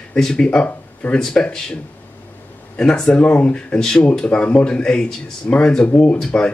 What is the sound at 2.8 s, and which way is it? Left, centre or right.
Speech, centre.